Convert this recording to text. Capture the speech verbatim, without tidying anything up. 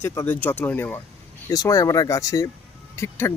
তাদের যত্ন নেওয়া। এ সময় আমরা গাছে ঠিকঠাক।